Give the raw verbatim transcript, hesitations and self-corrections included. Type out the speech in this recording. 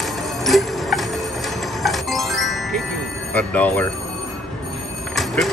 A dollar.